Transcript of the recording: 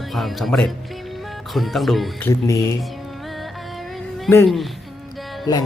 ความสำเร็จ คุณต้องดูคลิปนี้ 1. แหล่ง